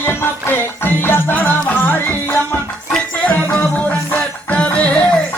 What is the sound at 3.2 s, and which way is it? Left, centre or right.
Music, left.